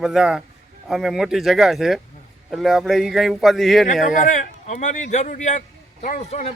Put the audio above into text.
બધા અમે મોટી જગા છે, એટલે આપણે એ કંઈ ઉપાધિ છે નહીં અહીંયા. અમારી જરૂરિયાત 300.